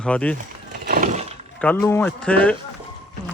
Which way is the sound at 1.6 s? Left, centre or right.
Centre.